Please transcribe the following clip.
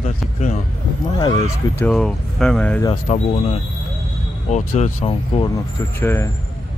Dar zic că nu. Mai vezi câte o femeie de asta bună, o țâță sau un cur, nu știu ce.